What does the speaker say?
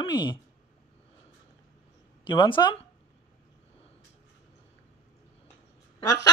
Yummy. You want some?